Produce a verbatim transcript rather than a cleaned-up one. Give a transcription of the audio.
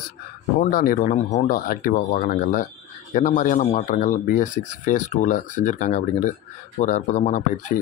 Honda நிறுவனம் Honda Activa வாகனங்களில் என்ன மாதிரியான மாற்றங்கள் BS six face டூவில் செஞ்சுருக்காங்க அப்படிங்கிறது ஒரு அற்புதமான பயிற்சி.